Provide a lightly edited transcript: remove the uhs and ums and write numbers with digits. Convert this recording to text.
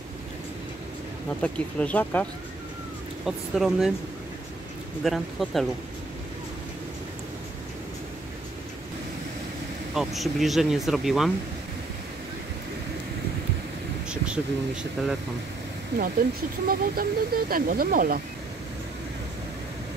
Na takich leżakach od strony Grand Hotelu. O, przybliżenie zrobiłam. Przekrzywił mi się telefon. No, ten przycumował tam do tego, do mola.